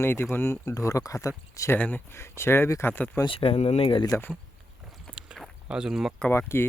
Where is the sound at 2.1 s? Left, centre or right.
Left.